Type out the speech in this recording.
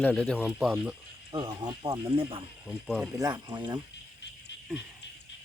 แล้วเหลือแต่หอมป้อมเนาะ เออหอมป้อมน้ำเนี่ยบำ หอมป้อม ไปลาบหอยน้ำ